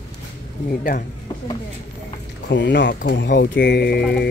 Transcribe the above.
Nws dag, khoom noj khoom haus ces.